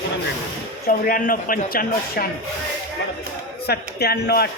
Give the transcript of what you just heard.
94, 95, 96, 97.